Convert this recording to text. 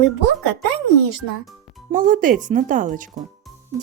Глибока та ніжна. Молодець, Наталочко.